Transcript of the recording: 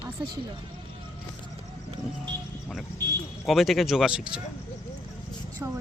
আশা ছিল। মানে কবে থেকে যোগা শিখছে? 6।